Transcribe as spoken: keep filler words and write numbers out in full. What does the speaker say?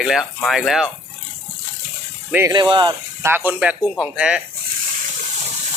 อีกแล้ว มาอีกแล้ว นี่เขาเรียกว่าตาคนแบกกุ้งของแท้